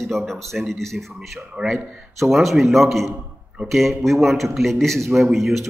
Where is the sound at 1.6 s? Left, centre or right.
Centre.